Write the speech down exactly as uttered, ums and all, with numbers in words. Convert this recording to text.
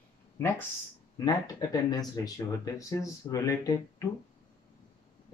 Next, net attendance ratio. This is related to